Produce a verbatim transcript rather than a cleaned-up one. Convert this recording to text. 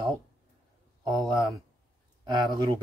Salt. I'll um, add a little bit.